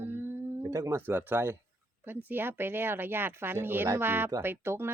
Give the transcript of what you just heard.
ก็จักมาสวดใส่ เพิ่นเสียไปแล้ว ละญาติฝันเห็นว่าไปตกน